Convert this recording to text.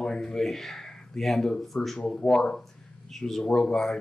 The end of the First World War, this was a worldwide